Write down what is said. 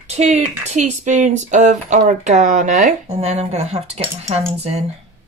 2 teaspoons of oregano, and then I'm going to have to get my hands in.